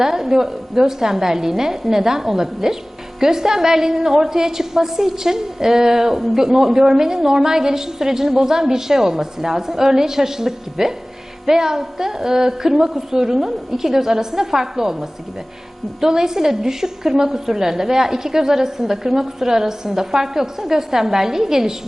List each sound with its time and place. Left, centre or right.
0.0 s a woman's voice: centre
16.0 s a woman's voice: centre